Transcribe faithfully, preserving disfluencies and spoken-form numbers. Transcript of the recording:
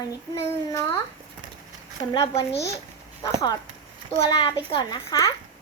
นิดนึงเนาะ สำหรับวันนี้ก็ขอตัวลาไปก่อนนะคะ